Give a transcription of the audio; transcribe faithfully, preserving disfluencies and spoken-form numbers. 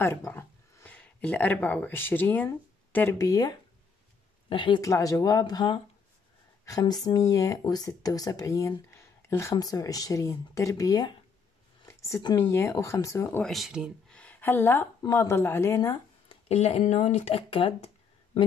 أربعة. الأربعة وعشرين تربيع رح يطلع جوابها خمسمية وستة وسبعين، الخمسة وعشرين تربيع ستمية وخمسة وعشرين. هلأ ما ضل علينا إلا إنه نتأكد. من.